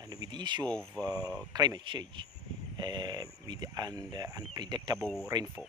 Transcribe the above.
And with the issue of climate change, with unpredictable rainfall.